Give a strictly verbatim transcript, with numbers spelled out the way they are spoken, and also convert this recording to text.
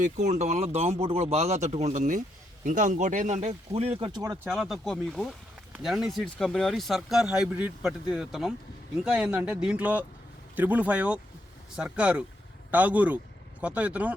ఎక్కువ ఉండటం వలన దోమపోటు కూడా బాగా తట్టుకుంటుంది. ఇంకా ఇంకోటి ఏంటంటే కూలీల ఖర్చు కూడా చాలా తక్కువ మీకు. జననీ సీడ్స్ కంపెనీ వారి సర్కార్ హైబ్రిడ్ పత్తి విత్తనం. ఇంకా ఏంటంటే దీంట్లో త్రిబుల్ ఫైవ్, సర్కారు, ఠాగూరు కొత్త విత్తనం.